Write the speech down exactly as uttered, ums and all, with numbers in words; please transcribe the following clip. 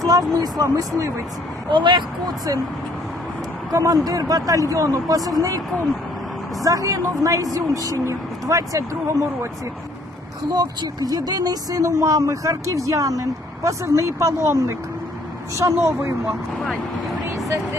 Слав Мисла, мисливець, Олег Куцин, командир батальйону, позивний Кум, загинув на Ізюмщині в двадцять другому році. Хлопчик, єдиний син у мами, харків'янин, позивний Паломник. Вшановуємо. Юрій.